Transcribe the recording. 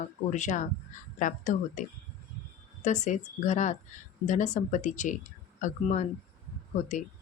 ऊर्जा प्राप्त होते. तसेच घरात धनसंपत्तीचे आगमन होते.